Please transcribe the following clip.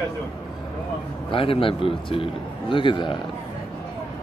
Right in my booth, dude. Look at that.